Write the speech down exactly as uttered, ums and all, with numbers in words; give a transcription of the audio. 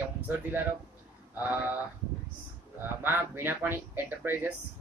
କେଉଁଝର ଜିଲ୍ଲାର ମା ବୀଣାପାଣି ଏଣ୍ଟରପ୍ରାଇଜେସ୍।